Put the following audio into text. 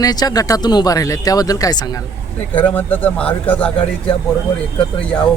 च्या गटातून उभा राहिले, त्याबद्दल काय सांगाल? नाही, खरं म्हटलं तर महाविकास आघाडीच्या बरोबर एकत्र यावं.